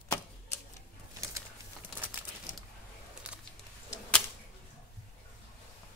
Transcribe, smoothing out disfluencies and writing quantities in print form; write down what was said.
(no speech)